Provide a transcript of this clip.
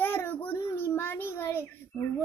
ചെറുകുന്നി മണികളെ.